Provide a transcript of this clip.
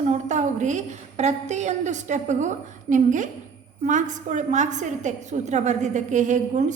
ನೋಡ್ತಾ ಹೋಗ್ರಿ, ಪ್ರತಿಯೊಂದು ಸ್ಟೆಪ್ಗೂ ನಿಮಗೆ ಮಾರ್ಕ್ಸ್ ಇರುತ್ತೆ. ಸೂತ್ರ ಬರೆದಿದ್ದಕ್ಕೆ ಹೇಗೆ.